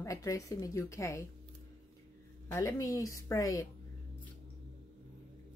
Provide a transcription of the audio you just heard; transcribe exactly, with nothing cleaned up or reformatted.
Address in the U K. Uh, let me spray it.